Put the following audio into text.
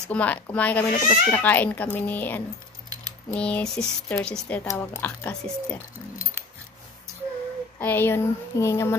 Kumain kami na tapos pinakain kami ni, ano, ni sister tawag, Akka sister. Ay, ayun, hingi nga.